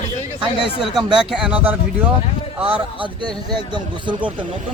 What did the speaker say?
Hi guys, welcome back another video. আর আজকে এসেছে একদম গোসল করতে নতুন।